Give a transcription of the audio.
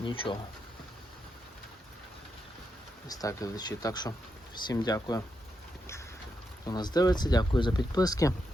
Нічого. Ось так, глядачі. Так що всім дякую, хто нас дивиться, дякую за підписки.